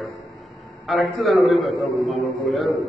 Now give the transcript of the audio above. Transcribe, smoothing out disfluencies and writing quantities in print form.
Aragtidana waliba maamul goboleedada.